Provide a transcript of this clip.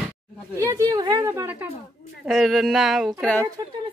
ये जी है बड़का बा। ना ओकरा। छोटका में।